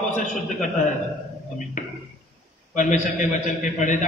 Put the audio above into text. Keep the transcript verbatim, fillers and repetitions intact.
से शुद्ध करता है। आमीन। परमेश्वर के वचन के पढ़े।